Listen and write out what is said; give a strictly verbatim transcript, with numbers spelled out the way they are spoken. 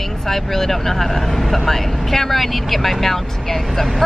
So I really don't know how to put my camera. I need to get my mount again because I'm